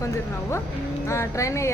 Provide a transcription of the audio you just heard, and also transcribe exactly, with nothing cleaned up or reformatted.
ಬಂದಿರಿ ನಾವು. ಟ್ರೈನ್.